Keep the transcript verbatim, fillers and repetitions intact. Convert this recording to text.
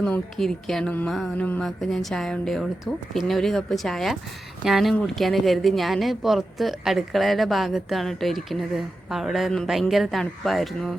നോക്കിയിരിക്കുകയാണ് ഉമ്മ. അങ്ങനെ ഉമ്മാക്ക് ഞാൻ ചായ കൊണ്ടുപോയി കൊടുത്തു. പിന്നെ ഒരു കപ്പ് ചായ ഞാനും കുടിക്കാമെന്ന് കരുതി ഞാൻ പുറത്ത് അടുക്കളയുടെ ഭാഗത്താണ് കേട്ടോ ഇരിക്കുന്നത്. അവിടെ ഭയങ്കര തണുപ്പായിരുന്നു.